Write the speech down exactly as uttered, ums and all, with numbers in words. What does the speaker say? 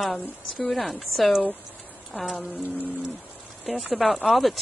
Um, screw it on. So um, that's about all the